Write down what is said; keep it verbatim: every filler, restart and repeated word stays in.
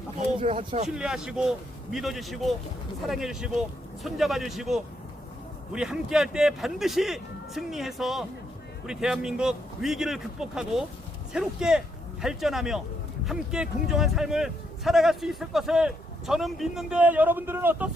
또 신뢰하시고 믿어주시고 사랑해주시고 손잡아주시고 우리 함께할 때 반드시 승리해서 우리 대한민국 위기를 극복하고 새롭게 발전하며 함께 공정한 삶을 살아갈 수 있을 것을 저는 믿는데 여러분들은 어떻습니까?